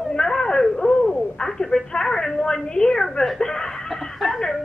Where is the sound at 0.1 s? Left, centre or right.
Centre.